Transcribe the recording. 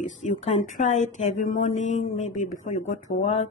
You can try it every morning, maybe before you go to work.